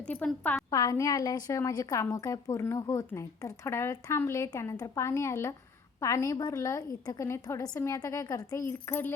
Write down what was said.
ती पण पाणी आल्याशिवाय माझी कामं काय पूर्ण होत नाहीत. तर थोडा वेळ थांबले, त्यानंतर पाणी आलं, पाणी भरलं. इथं कनी थोडंसं मी आता काय करते, इकडले.